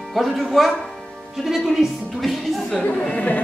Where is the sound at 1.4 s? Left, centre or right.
Centre.